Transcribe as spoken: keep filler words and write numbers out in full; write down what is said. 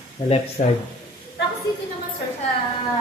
Sa left side. Tapos dito naman, sir, sa